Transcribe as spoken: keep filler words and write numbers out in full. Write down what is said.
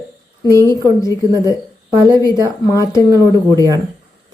നീങ്ങിക്കൊണ്ടിരിക്കുന്നത് പലവിധ മാറ്റങ്ങളോടുകൂടിയാണ്.